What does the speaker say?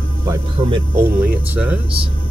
By permit only, it says.